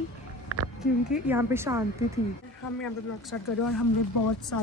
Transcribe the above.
क्योंकि यहाँ पे शांति थी। हम यहाँ पे ब्लॉग स्टार्ट कर रहे हैं और हमने बहुत सारे।